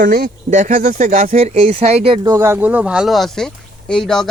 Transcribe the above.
দেখা যাচ্ছে গাছের এই সাইডের ডোগাগুলো ভালো আছে, এই ডগা।